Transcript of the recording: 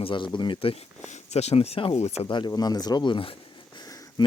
Ми зараз будемо йти. Це ще не вся вулиця, далі вона не зроблена.